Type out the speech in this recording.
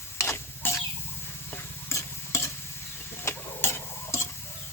(no speech)